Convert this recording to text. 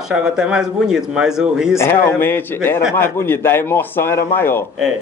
Achava até mais bonito, mas o risco realmente era mais bonito, a emoção era maior. É.